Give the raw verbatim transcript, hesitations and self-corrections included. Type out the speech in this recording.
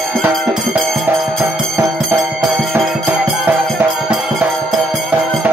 (no speech)